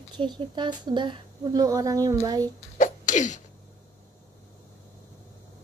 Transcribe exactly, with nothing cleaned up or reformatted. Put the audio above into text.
Oke, kita sudah bunuh orang yang baik.